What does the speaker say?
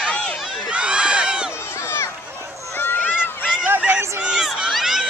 Go Daisies!